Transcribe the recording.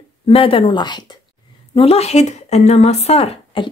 ماذا نلاحظ؟ نلاحظ أن مسار.